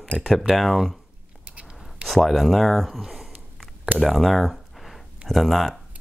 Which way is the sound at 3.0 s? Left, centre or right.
Centre.